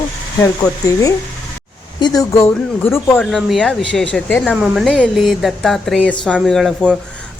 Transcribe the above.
ಹೇಳ್ಕೊತೀವಿ. ಇದು ಗುರು ಪೌರ್ಣಮಿಯ ವಿಶೇಷತೆ. ನಮ್ಮ ಮನೆಯಲ್ಲಿ ದತ್ತಾತ್ರೇಯ ಸ್ವಾಮಿಗಳ.